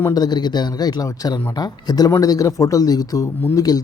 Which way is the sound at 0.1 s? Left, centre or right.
Left.